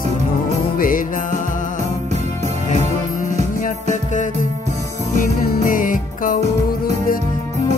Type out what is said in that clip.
සුණු වෙලා හැඟුම් යට කර ඉන්නේ කවුරුද?